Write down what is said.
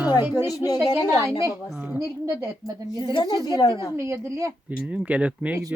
Görüşmeye geliyor anne babası. Nilgün'de de etmedim. Yedili. Siz Sizde ne diyorlar ona? gittiniz mi Yedili'ye? Bilmiyorum, gel öpmeye gidiyor.